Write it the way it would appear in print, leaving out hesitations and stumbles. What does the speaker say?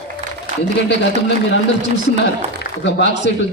ఎందుకంటే గతంలో మీరు అందరూ చూస్తున్నారు, ఒక బాక్సైట్.